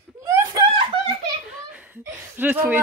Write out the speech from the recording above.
Rydw.